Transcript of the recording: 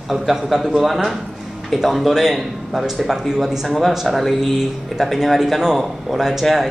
Aurka jokatuko dana, eta ondoren beste partidu bat izango da, Saralegi eta Peñagarikano Olaetxea.